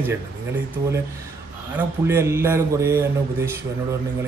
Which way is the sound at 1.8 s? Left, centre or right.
Centre.